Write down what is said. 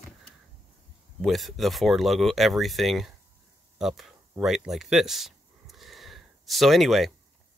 With the Ford logo, everything up right like this. So anyway,